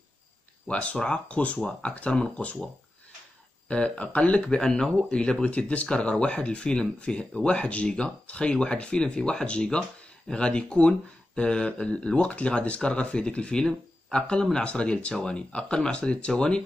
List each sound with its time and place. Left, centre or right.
0.7 s speech: left
5.5 s speech: left
13.7 s speech: centre